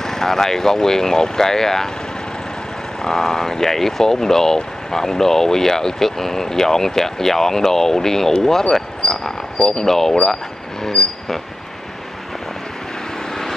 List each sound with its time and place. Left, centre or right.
0.0 s speech: centre
3.0 s speech: centre
9.0 s cricket: centre
9.7 s speech: centre